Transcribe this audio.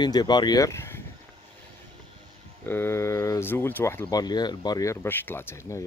Des barrières، زولت واحد ال barrière باش طلعت هنايا.